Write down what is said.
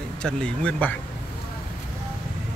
Chân lý nguyên bản.